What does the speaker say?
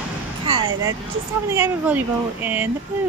Okay, they're just having a game of volleyball in the pool.